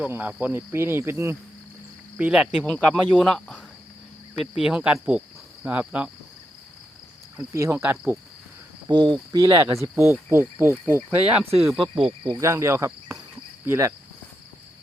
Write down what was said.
ช่วงหน้าฝนนี่ปีนี้เป็น ปีแรกที่ผมกลับมาอยู่เนาะ เป็นปีของการปลูกนะครับเนาะ เป็นปีของการปลูก ปลูกปีแรกก็สิปลูกปลูกปลูกปลูกพยายามซื้อเพื่อปลูกปลูกอย่างเดียวครับ ปีแรก